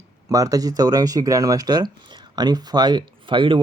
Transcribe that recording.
भारताची 84 ग्रँडमास्टर आणि फाईड.